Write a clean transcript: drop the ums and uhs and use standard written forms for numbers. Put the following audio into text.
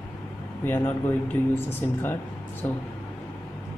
We are not going to use the SIM card. So.